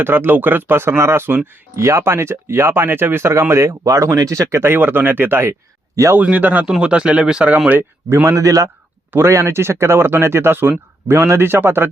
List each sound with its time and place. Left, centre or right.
0.0 s speech: right
6.1 s speech: right
6.7 s speech: centre
8.1 s a man's voice: right
9.1 s speech: right